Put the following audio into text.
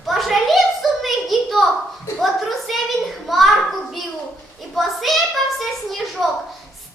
Пожалів сумних діток, потрусив він хмарку білу і посипався сніжок.